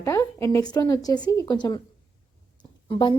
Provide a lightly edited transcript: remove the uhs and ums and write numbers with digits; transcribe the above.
And next one వచ్చేసి కొంచెం.